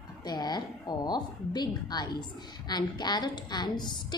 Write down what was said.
A pair of big eyes. And carrot and stick.